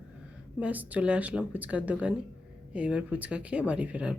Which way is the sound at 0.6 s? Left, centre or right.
Centre.